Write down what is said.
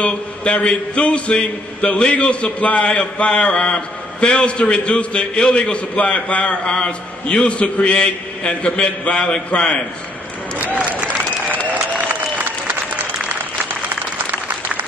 That reducing the legal supply of firearms fails to reduce the illegal supply of firearms used to create and commit violent crimes.